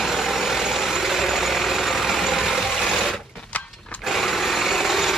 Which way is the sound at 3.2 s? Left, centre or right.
Left.